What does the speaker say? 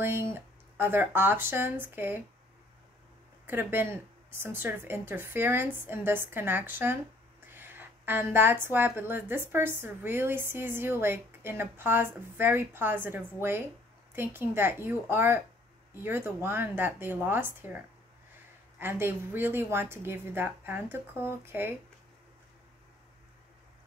Other options, okay? Could have been some sort of interference in this connection. And that's why, but this person really sees you like in a very positive way, thinking that you're the one that they lost here. And they really want to give you that pentacle, okay?